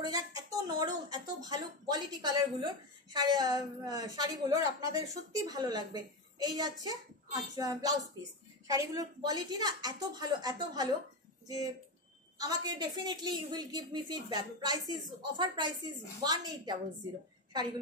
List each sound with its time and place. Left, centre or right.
0.0 s speech: centre